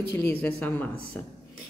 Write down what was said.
Utilizo essa massa.